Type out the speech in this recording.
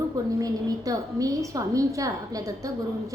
गुरुपौर्णिमेनिमित्त मी स्वामींच्या, आपल्या दत्तगुरूंच्या.